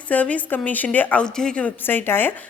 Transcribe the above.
Service കമ്മീഷന്റെ ഔദ്യോഗിക വെബ്സൈറ്റായ.